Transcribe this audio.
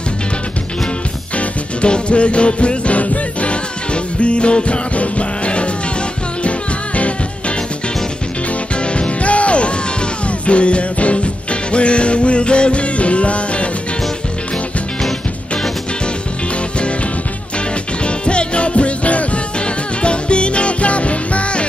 Don't take no prisoners, don't be no compromise. No! Easy answers, when will they realize? Take no prisoners, don't be no compromise.